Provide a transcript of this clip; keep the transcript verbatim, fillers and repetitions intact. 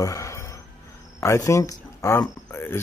I think I'm.